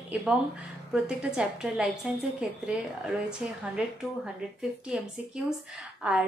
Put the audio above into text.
এবং প্রত্যেকটা chapter life সায়েন্সের ক্ষেত্রে রয়েছে 100 to 150 MCQs R.